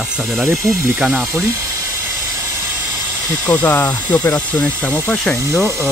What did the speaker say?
Piazza della Repubblica, Napoli. Che operazione stiamo facendo?